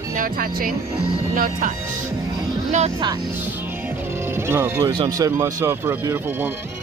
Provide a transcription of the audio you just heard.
No touching. No touch. No touch. No, please, I'm saving myself for a beautiful woman.